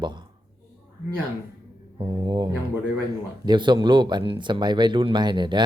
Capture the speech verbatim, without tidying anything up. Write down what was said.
บ่ ยัง โอ้ ยังบ่ได้ไว้หนวด เดี๋ยวส่งรูปอันสมัยวัยรุ่นมาให้หน่อยเด้อ.